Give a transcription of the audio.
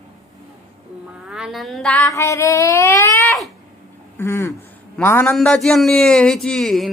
महानंदा आहे रे. महानंदाची आणि ह्याची.